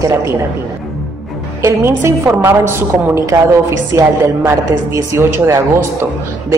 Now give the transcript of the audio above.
Latina. El MINSA informaba en su comunicado oficial del martes 18 de agosto de